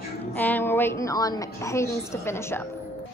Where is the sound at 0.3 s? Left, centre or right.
Centre.